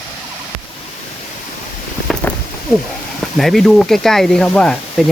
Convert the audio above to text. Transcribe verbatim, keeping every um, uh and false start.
โอ้ ไหนไปดูใกล้ๆดีครับว่าเป็น